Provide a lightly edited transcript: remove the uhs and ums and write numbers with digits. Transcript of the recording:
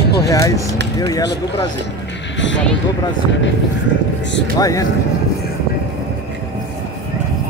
R$ 5, eu e ela do Brasil. O valor do Brasil. Vai, entra.